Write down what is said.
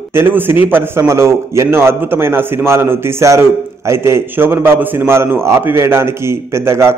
తెలుగు సినీ పరిశ్రమలో ఎన్నో అద్భుతమైన సినిమాలను తీశారు. అయితే శోభన్ బాబు సినిమాలను ఆపివేయడానికి పెద్దగా